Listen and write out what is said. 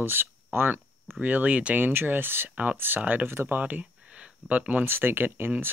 Aren't really dangerous outside of the body, but once they get inside